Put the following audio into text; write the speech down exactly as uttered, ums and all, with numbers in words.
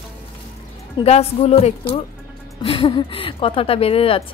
গাছগুলোর একটু কথাটা বেড়ে যাচ্ছে।